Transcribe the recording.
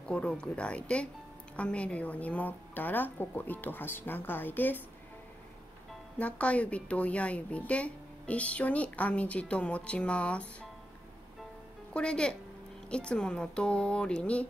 ころぐらいで編めるように持ったら、ここ糸端長いです。中指と親指で一緒に編み地と持ちます。これでいつもの通りに。